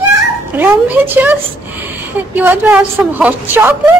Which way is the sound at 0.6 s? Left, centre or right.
Centre.